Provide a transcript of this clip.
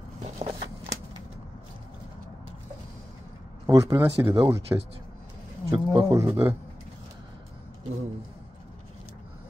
Вы же приносили, да, уже часть? Что-то похоже, да? Угу.